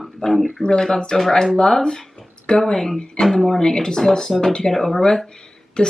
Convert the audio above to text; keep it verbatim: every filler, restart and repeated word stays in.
But I'm really glad it's over. I love going in the morning. It just feels so good to get it over with. The